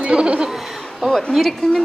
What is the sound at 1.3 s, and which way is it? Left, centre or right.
Speech, centre.